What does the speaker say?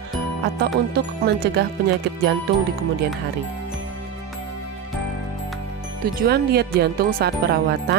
atau untuk mencegah penyakit jantung di kemudian hari. Tujuan diet jantung saat perawatan.